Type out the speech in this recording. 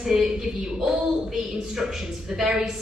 To give you all the instructions for the various